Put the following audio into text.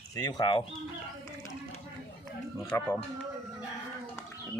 ซีอิ๊วขาว นะครับผม